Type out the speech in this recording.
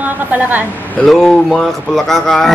Mga kapalakan. Hello mga kapalakakan.